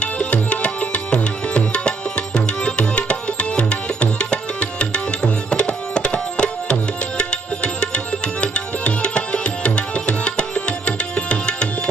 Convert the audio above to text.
(no speech)